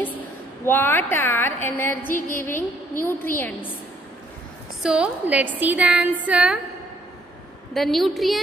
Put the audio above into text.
What are energy giving nutrients? So let's see the answer. The nutrient